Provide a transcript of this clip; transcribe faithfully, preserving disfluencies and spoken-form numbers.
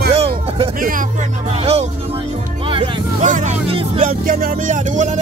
Yo. Me and friend of mine. Yo. Me have camera me here, the whole of